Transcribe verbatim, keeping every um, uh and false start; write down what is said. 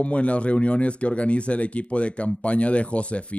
Como en las reuniones que organiza el equipo de campaña de Josefina.